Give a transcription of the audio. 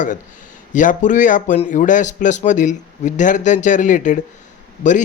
स्वागत. यापूर्वी आपण UDISE प्लसमधील विद्यार्थ्यांच्या रिलेटेड बरीच.